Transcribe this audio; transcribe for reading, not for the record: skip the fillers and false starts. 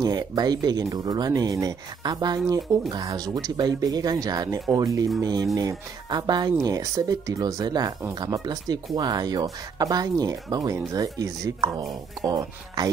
Bayibeke endololwaneni, abanye ungazi ukuthi bayibeke kanjani olimini, abanye sebedilozela ngamaplastiki wayo, abanye bawenze izigqoko.